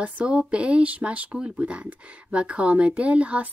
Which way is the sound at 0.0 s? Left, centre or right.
Right.